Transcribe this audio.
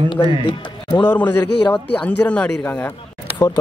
உங்கள் திக். 3 ஓவர் முடிஞ்சிருக்கு, 25 ரன் ஆடி இருக்காங்க. ஃபோர்த்.